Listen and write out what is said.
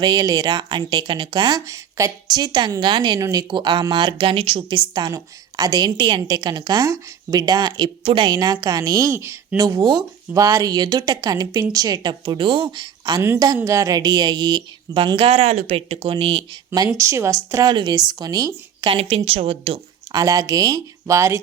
వేయలేరా అంటే కనుక ఖచ్చితంగా నేను నీకు ఆ మార్గాన్ని చూపిస్తాను. అదేంటి అంటే కనుక బిడ్డ, ఎప్పుడైనా కానీ నువ్వు వారి ఎదుట కనిపించేటప్పుడు అందంగా రెడీ అయ్యి బంగారాలు పెట్టుకొని మంచి వస్త్రాలు వేసుకొని కనిపించవద్దు. అలాగే వారి.